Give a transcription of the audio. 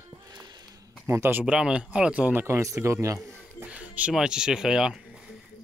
Montażu bramy, ale to na koniec tygodnia. Trzymajcie się, heja.